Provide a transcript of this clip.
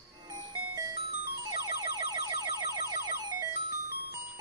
(no speech)